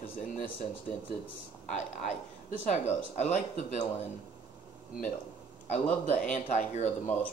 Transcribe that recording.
Because in this instance, it's this is how it goes. I like the villain middle. I love the anti-hero the most.